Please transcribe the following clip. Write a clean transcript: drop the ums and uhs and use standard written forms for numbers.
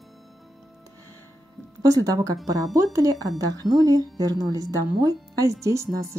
После того, как поработали, отдохнули, вернулись домой, а здесь нас